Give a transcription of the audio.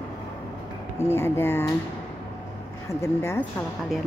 Ini ada Häagen-Dazs kalau kalian